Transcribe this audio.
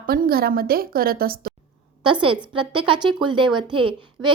आपण घरामध्ये करत असतो. तसेच प्रत्येकाचे कुलदैवत हे.